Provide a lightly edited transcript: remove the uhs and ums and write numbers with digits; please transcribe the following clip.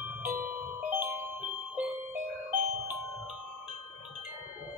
(no speech)